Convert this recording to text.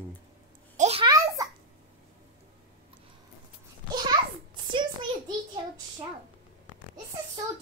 It has seriously a detailed shell. This is so